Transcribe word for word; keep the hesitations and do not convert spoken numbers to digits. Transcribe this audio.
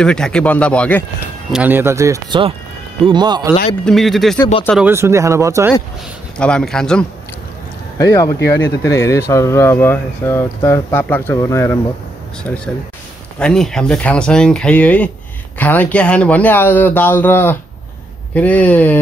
फेरि ठ्याक्कै बन्द भयो कि। अनि यता चाहिँ यस्तो छ। ऊ म लाइभ मिल्यो चाहिँ त्यस्तै बच्चा रोकेर सुन्दै खानुपर्छ है। अब हामी खान्छौँ है। अब के गर्ने, यतातिर हेरेँ सर र अब यसो त पाप लाग्छ भयो, नहेर पनि भयो। सरी सरी। अनि हामीले खानासाना खाइयो है। खाना के खाने भन्ने, आज दाल र के अरे।